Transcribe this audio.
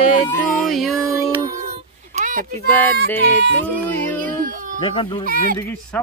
To you. Happy birthday to you. لیکن زندگی سب۔